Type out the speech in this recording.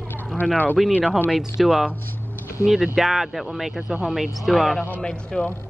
I know, we need a homemade stool. We need a dad that will make us a homemade stool. I got a homemade stool.